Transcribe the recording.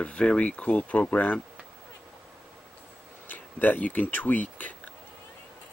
A very cool program that you can tweak.